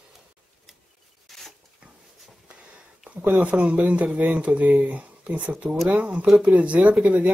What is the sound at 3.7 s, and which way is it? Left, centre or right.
Speech, right.